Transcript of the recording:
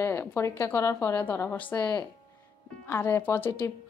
পরীক্ষা করার পরে ধরা পড়ছে আরে পজিটিভ।